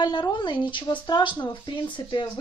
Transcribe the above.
Ровно, и ничего страшного, в принципе, вы